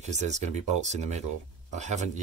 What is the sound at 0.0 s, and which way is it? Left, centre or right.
Speech, centre.